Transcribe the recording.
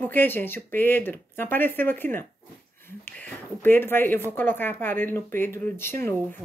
Porque, gente, o Pedro não apareceu aqui, não. O Pedro vai... Eu vou colocar aparelho no Pedro de novo.